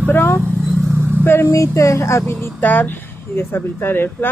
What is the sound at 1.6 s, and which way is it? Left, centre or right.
Speech, left.